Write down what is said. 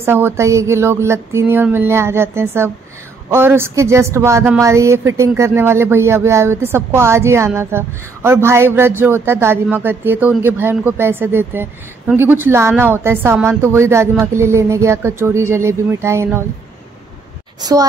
ऐसा होता ही है कि लोग लगती नहीं और मिलने आ जाते हैं सब। और उसके जस्ट बाद हमारे ये फिटिंग करने वाले भैया भी आए हुए थे, सबको आज ही आना था। और भाई व्रत जो होता है दादी माँ करती है, तो उनके भाई उनको पैसे देते हैं, उनकी कुछ लाना होता है सामान, तो वही दादी माँ के लिए लेने गया, कचौड़ी, जलेबी, मिठाई and all. So.